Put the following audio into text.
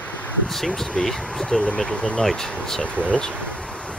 It seems to be still the middle of the night in South Wales.